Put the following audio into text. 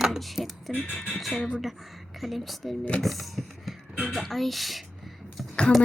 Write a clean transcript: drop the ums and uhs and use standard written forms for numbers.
Şöyle şey ettim. Şöyle burada kalemlerimiz. Burada ay.